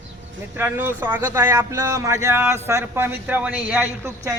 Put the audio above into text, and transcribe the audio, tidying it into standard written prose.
मित्रांनो, स्वागत आहे आपलं माझ्या सर्पमित्रवणी या यूट्यूब चॅनल.